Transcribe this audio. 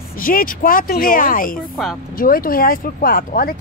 Gente, R$ 4. De 8 por 4. De R$ 8 por 4. Olha.